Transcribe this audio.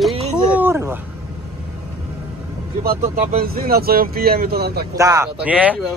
Kurwa. Chyba to ta benzyna, co ją pijemy, to nam tak pomaga, tak nie?